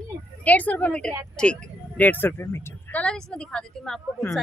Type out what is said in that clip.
150 रुपये मीटर। ठीक, 150 रुपये मीटर। कलर इसमें दिखा देती हूँ मैं आपको बहुत।